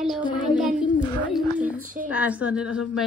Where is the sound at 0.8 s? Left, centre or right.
Centre.